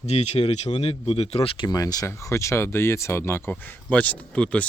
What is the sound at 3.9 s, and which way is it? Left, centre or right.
Speech, left.